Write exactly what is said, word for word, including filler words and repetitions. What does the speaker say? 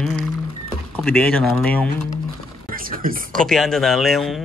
커피 네 잔 할래요? 커피 한 잔 할래요?